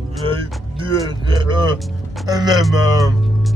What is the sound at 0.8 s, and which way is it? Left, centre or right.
Speech, centre.